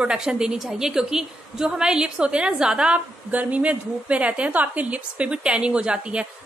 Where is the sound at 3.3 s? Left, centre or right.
Right.